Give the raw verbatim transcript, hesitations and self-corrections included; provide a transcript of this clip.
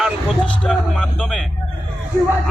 প্রতিষ্ঠার মাধ্যমে।